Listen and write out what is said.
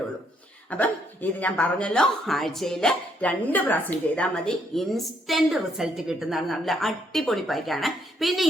ഉള്ളൂ. അപ്പം ഇത് ഞാൻ പറഞ്ഞല്ലോ, ആഴ്ചയിൽ 2 പ്രാവശ്യം ചെയ്താൽ മതി, ഇൻസ്റ്റന്റ് റിസൾട്ട് കിട്ടുന്നതാണ്. നല്ല അടിപൊളി പായ്ക്കാണ്. പിന്നെ.